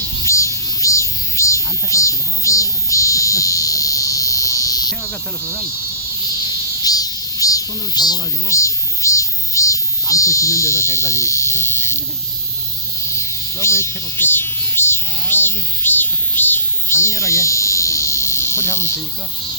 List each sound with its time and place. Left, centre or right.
0.2 s a sound: left
6.3 s cricket: left
8.4 s music: left
13.1 s cricket: left